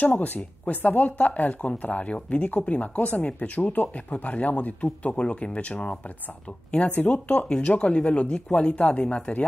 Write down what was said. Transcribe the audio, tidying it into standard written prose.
Facciamo così, questa volta è al contrario, vi dico prima cosa mi è piaciuto e poi parliamo di tutto quello che invece non ho apprezzato. Innanzitutto, il gioco a livello di qualità dei materiali.